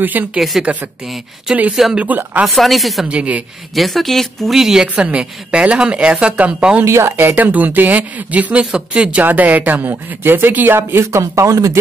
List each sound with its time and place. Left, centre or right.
0.0 s speech: right
0.4 s speech: centre
1.7 s speech: centre
2.0 s speech: right
2.4 s speech: centre
3.1 s a woman's voice: right
3.7 s speech: centre
4.6 s speech: centre
4.9 s a woman's voice: right
6.8 s speech: right
7.2 s a woman's voice: right
9.2 s speech: right
9.8 s speech: right
11.1 s speech: right